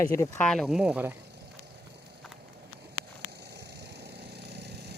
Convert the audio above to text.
สิได้พาแล้วของโม่ก็ได้